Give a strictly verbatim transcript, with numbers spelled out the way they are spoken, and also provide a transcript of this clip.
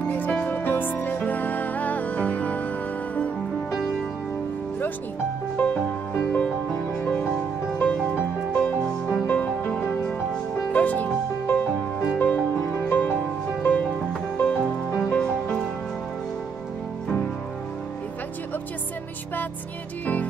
By řekl Ostravák. Rožní. Rožní. Je fakt, že občas se mi špatně dýchá.